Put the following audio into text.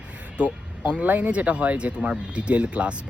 তো অনলাইনে যেটা হয় যে তোমার ডিটেল ক্লাস।